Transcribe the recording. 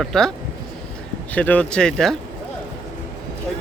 সেটা হচ্ছে এটা।